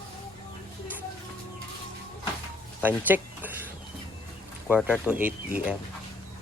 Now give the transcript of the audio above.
Time check. 7:45 a.m.